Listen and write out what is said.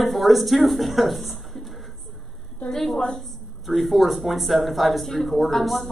4 is 2/5. 3/4. 3/4, 0.75 is 3/4.